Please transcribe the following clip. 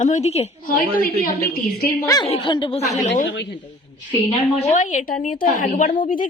আমি ওইদিকে। হয়তো এতে আপনি টেস্টের মজা ওইখানটা বসেছিল। ফেনার মজা ওই এটা নিয়ে তো একবার মুভি।